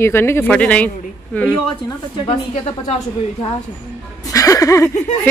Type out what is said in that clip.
ये करने के 49। यो अच्छी ना तो चटनी। बस क्या तो 50 रुपए था।